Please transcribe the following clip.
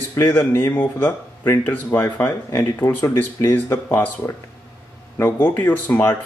Display the name of the printer's Wi-Fi and it also displays the password. Now go to your smartphone.